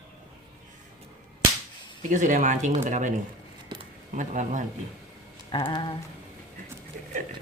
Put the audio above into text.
สกิลสุไลมานทิ้งมือไปแล้วใบหนึ่ง เมื่อตี อ่า